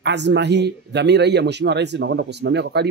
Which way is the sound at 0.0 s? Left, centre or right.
Right.